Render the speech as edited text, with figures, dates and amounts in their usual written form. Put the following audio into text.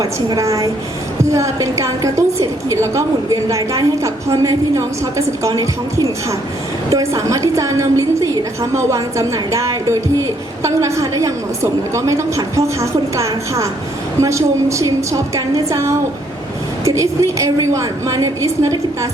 หวัดเชียงราย เพื่อเป็นการกระตุ้นเศรษฐกิจแล้วก็หมุนเวียนรายได้ให้กับพ่อแม่พี่น้องชาวเกษตรกรในท้องถิ่นค่ะ โดยสามารถที่จะนำลิ้นจี่นะคะ มาวางจำหน่ายได้ โดยที่ตั้งราคาได้อย่างเหมาะสม แล้วก็ไม่ต้องผ่านพ่อค้าคนกลางค่ะ มาชมชิมช็อปกันนะเจ้า Good evening, everyone. My name is Narakita.